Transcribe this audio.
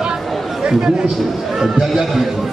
Ògúnwùsì Ọ̀jájá kejì.